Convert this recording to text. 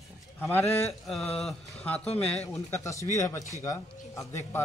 हमारे हाथों में उनका तस्वीर है बच्ची का, आप देख पा।